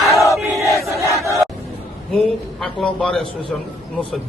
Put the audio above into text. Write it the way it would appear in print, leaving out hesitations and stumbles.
હું આંકલાવ બાર એસોસિએશનનો સભ્ય.